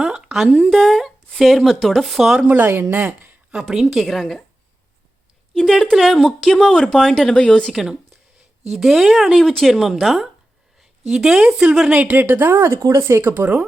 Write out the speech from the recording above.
அந்த சேர்மத்தோட ஃபார்முலா என்ன அப்படின்னு கேட்குறாங்க. இந்த இடத்துல முக்கியமாக ஒரு பாயிண்ட்டை நம்ம யோசிக்கணும். இதே அணைவு சேர்மம் தான், இதே சில்வர் நைட்ரேட்டு தான் அது கூட சேர்க்க போகிறோம்.